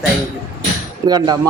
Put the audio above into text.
Thank you. ഇത് കണ്ടോ?